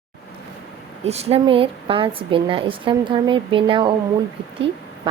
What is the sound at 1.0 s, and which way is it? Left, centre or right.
Speech, right.